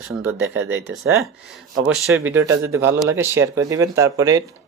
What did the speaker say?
সুন্দর দেখা যাইতেছে। হ্যাঁ, অবশ্যই ভিডিওটা যদি ভালো লাগে শেয়ার করে দিবেন। তারপরে।